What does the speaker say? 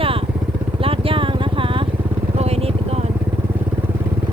จะ ลาดยางนะคะโรยนี่ไปก่อน